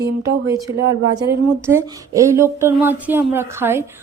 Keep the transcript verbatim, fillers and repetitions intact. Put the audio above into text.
ডিমটাও হয়েছিল। আর বাজারের মধ্যে এই লোকটার মাছই আমরা খাই।